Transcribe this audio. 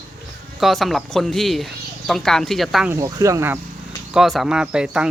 ก็สำหรับคนที่ต้องการที่จะตั้งหัวเครื่องนะครับ ก็สามารถไปตั้ง